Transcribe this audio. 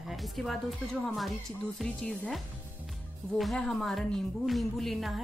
है। इसके बाद दोस्तों जो हमारी दूसरी चीज़ है वो है हमारा नींबू। नींबू लेना है।